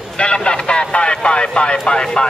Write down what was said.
ในลำดับต่อไปไปไปไปไป